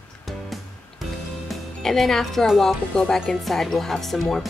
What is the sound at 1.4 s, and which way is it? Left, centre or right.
Speech, centre.